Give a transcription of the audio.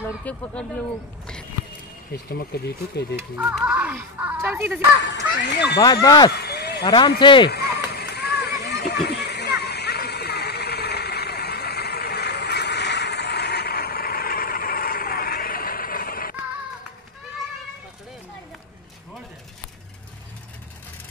लड़के पकड़ लिए वो। स्टमक के बीटू कह देती है। चल सीधे। बस बस आराम से।